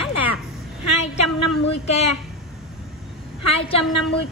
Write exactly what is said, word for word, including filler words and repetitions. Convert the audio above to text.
Là hai trăm năm mươi k, hai trăm năm mươi.